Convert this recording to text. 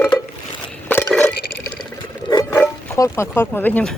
Korkma korkma benim.